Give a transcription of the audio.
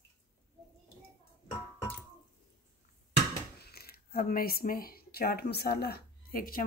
अब मैं इसमें चाट मसाला 1 चम्मच।